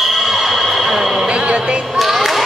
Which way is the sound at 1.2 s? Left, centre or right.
Right.